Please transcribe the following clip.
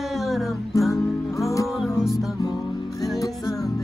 Арам танҳо рустамон хезанд.